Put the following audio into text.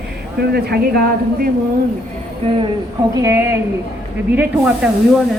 그러면서 자기가 동대문 거기에 미래통합당 의원을.